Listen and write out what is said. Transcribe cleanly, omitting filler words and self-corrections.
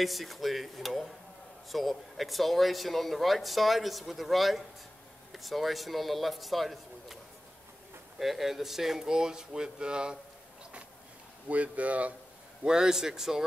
Basically, you know, so acceleration on the right side is with the right, acceleration on the left side is with the left. And the same goes with where is acceleration?